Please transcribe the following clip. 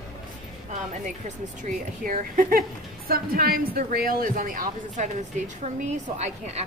And then Christmas tree here. Sometimes the rail is on the opposite side of the stage from me, so I can't